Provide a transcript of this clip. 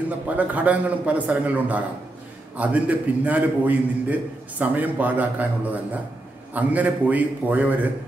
പല ഘടകങ്ങളും പല സ്ഥലങ്ങളിലുണ്ടാകാം. അതിന്റെ പിന്നാലെ പോയി നിന്റെ സമയം പാഴാക്കാനുള്ളതല്ല. അങ്ങനെ പോയവർ.